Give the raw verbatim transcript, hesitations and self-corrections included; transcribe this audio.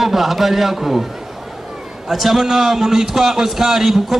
Habari yako? Acabona umuntu yitwa Oscar Buko.